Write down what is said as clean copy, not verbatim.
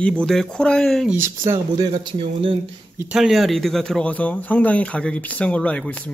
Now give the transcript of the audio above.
이 모델 코랄 24 모델 같은 경우는 이탈리아 리드가 들어가서 상당히 가격이 비싼 걸로 알고 있습니다.